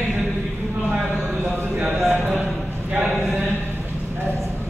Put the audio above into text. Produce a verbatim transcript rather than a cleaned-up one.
Reason क्यों कम आया था और जो सबसे ज्यादा आया था, क्या रीजन है?